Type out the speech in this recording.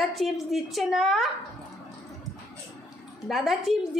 Chips দিচ্ছে না, দাদা চিপস।